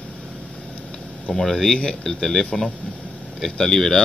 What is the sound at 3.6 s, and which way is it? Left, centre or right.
Speech, centre.